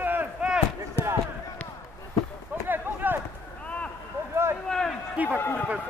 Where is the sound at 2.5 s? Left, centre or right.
Right.